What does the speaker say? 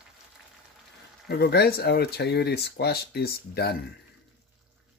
There we go, guys. Our chayote squash is done.